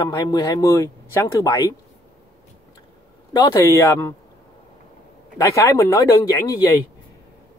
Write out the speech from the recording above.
Năm 2020, sáng thứ Bảy. Đó thì đại khái mình nói đơn giản như vậy.